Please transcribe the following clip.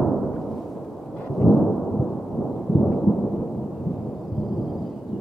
(no speech)